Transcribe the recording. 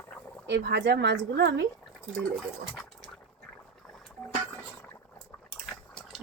এই ভাজা মাছগুলো আমি ঢেলে দেবো।